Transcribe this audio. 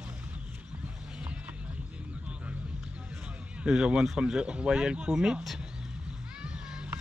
There's one from the Royal Commit.